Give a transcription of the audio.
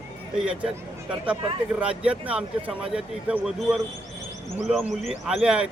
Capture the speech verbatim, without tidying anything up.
तर याच्याकरता प्रत्येक राज्यातनं आमच्या समाजाचे इथं वधूवर मुलं मुली आले आहेत.